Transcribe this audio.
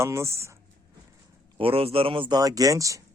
Yalnız horozlarımız daha genç.